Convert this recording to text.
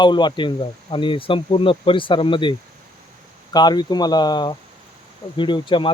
पाऊल वाटेन जाऊ आणि संपूर्ण परिसरामध्ये कारवी तुम्हाला व्हिडिओच्या.